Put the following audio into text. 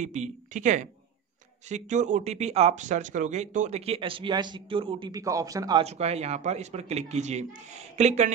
ठीक है, secure OTP आप सर्च करोगे तो देखिए SBI secure OTP का ऑप्शन आ चुका है यहाँ पर, इस पर क्लिक कीजिए। क्लिक करने